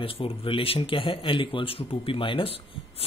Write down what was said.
4। Relation क्या है, L equals to 2p minus।